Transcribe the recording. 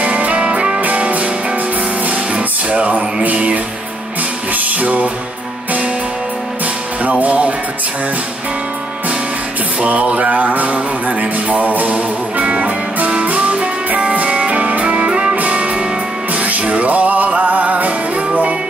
And tell me if you're sure, and I won't pretend to fall down anymore. 'Cause you're all I really want.